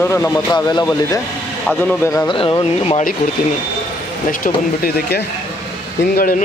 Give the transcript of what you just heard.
ನಮ್ಮ ಹತ್ರ ಅವೈಲಬಲ್ ಇದೆ. ಅದನ್ನು ಬೇಕಂದರೆ ನಾನು ನಿಮಗೆ ಮಾಡಿ ಕೊಡ್ತೀನಿ. ನೆಕ್ಸ್ಟು ಬಂದುಬಿಟ್ಟು ಇದಕ್ಕೆ ಹಿಂದ್ಗಡೆನೂ.